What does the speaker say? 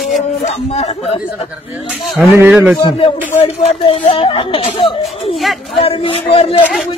అన్ని వీడియోలు వచ్చింది. ఎప్పుడు పడిపోతావురా? మరి మీ బోర్లు ఎప్పుడు?